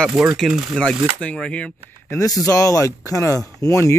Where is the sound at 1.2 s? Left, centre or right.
Left.